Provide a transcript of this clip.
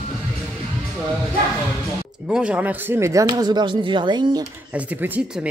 Bon, j'ai remercié mes dernières aubergines du jardin. Elles étaient petites, mais